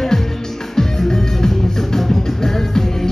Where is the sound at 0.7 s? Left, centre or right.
Centre.